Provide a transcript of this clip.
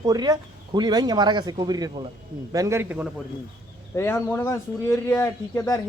পড়িয়া খুলি ভাঙ্গে মারা গেছে কবিরের পোলা, ভ্যান গাড়িতে কোনো পড়িয়া। তাই এখন মনে করেন চুরি হরিয়া ঠিকাদার।